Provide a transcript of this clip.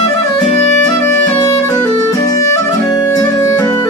(no speech)